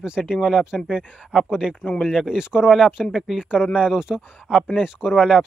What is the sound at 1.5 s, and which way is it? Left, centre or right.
Speech, right.